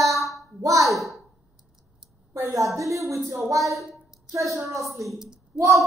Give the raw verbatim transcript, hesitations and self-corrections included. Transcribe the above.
Wife. When you are dealing with your wife treacherously, what?